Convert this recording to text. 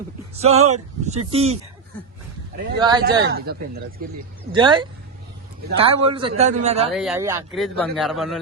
शहर, सिटी. जय जय, काय बोलू शकता तुम्ही आता? अरे, यावी आखरीच भंगार बनवले.